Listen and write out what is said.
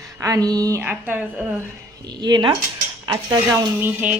आणि आता ये ना, आत्ता जाऊन मी हे.